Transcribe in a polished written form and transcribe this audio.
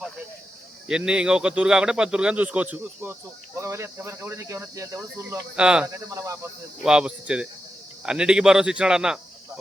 ఎన్ని ఇంకా ఒక తూరు కాకుండా 10 తూరు కానీ చూసుకోవచ్చు. చూసుకోవచ్చు. ఒకవేళ ఎత్తుకపోయినా కూడా నీకు ఏమైనా తేలితే కూడా సూర్యులు అయితే మళ్ళీ వాపసు. వాపస్ ఇచ్చేది. అన్నిటికీ భరోసా ఇచ్చినాడు అన్న.